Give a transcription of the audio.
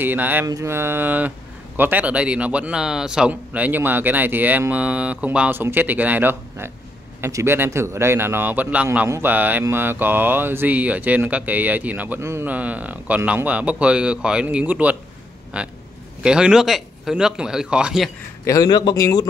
Thì là em có test ở đây thì nó vẫn sống. Đấy, nhưng mà cái này thì em không bao sống chết thì cái này đâu. Đấy. Em chỉ biết em thử ở đây là nó vẫn đang nóng và em có di ở trên các cái ấy thì nó vẫn còn nóng và bốc hơi khói nghi ngút luôn. Đấy. Cái hơi nước ấy, hơi nước nhưng mà hơi khói nhá. Cái hơi nước bốc nghi ngút.